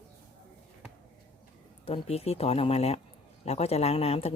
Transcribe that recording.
ต้นพริกที่ถอนออกมาแล้ว เราก็จะล้างน้ำสัก